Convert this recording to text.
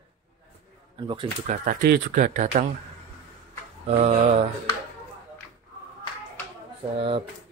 Unboxing juga. Tadi juga datang.